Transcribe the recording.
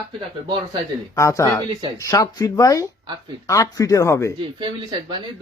8 fit 8 fit বড় সাইজের। আচ্ছা, family size. 7 feet by 8 fit. 8 ফিটের হবে। জি, ফ্যামিলি সাইজ মানে।